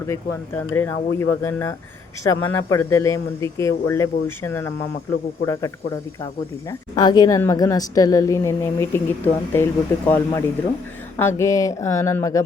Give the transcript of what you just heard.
ಮಾಡಬೇಕು ಅಂತಂದರೆ ನಾವು ಇವಾಗನ ಶ್ರಮನ ಪಡ್ದಲೇ ಮುಂದಕ್ಕೆ ಒಳ್ಳೆ ಭವಿಷ್ಯನ ನಮ್ಮ ಮಕ್ಳಿಗೂ ಕೂಡ ಕಟ್ಕೊಡೋದಕ್ಕೆ ಆಗೋದಿಲ್ಲ. ಹಾಗೆ ನನ್ನ ಮಗನ ಹಾಸ್ಟೆಲಲ್ಲಿ ನಿನ್ನೆ ಮೀಟಿಂಗ್ ಇತ್ತು ಅಂತ ಹೇಳ್ಬಿಟ್ಟು ಕಾಲ್ ಮಾಡಿದರು. ಹಾಗೆ ನನ್ನ ಮಗ.